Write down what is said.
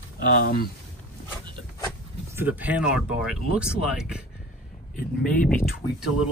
For the Panhard bar, it looks like it may be tweaked a little.